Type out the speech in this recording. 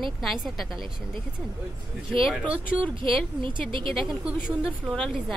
অনেক নাইস একটা কালেকশন, দেখেছেন? ঘের, প্রচুর ঘের, নিচের দিকে দেখেন খুবই সুন্দর ফ্লোরাল ডিজাইন।